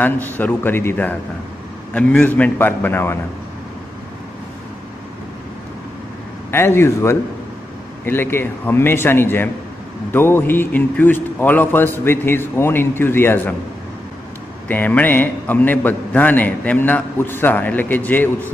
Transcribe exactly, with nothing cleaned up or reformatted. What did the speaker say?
શરૂ કરી દીધા હતા એમ્યુઝમેન્ટ પાર્ક બનાવવાના. એઝ યુઝ્યુઅલ, એટલે કે હંમેશાની જેમ, though he infused all of us with his own enthusiasm, તેમણે અમને બધાને તેમના ઉત્સાહ, એટલે કે જે ઉત્સાહ.